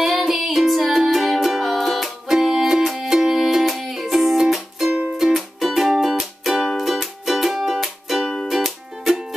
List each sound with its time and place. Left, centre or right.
0.0 s music: centre